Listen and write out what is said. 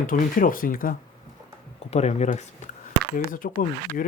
도면 필요 없으니까 곧바로 연결하겠습니다. 여기서 조금.